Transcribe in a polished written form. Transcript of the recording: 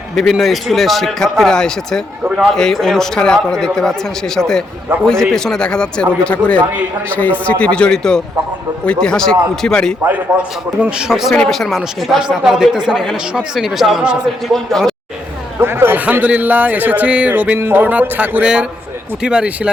বিভিন্ন স্কুলের শিক্ষার্থীরা এসেছে এই অনুষ্ঠানে, আপনারা দেখতে পাচ্ছেন। সেই সাথে ওই যে পেছনে দেখা যাচ্ছে রবি ঠাকুরের সেই স্মৃতি বিজড়িত ঐতিহাসিক কুঠিবাড়ি, এবং সব শ্রেণী পেশার মানুষ কিন্তু আসছে। আপনারা দেখতেছেন এখানে সব শ্রেণী পেশার মানুষ আছে। আলহামদুলিল্লাহ, এসেছি রবীন্দ্রনাথ ঠাকুরের কুঠিবাড়ি।